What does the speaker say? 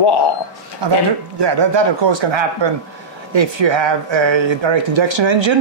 Wall. And that of course can happen if you have a direct injection engine.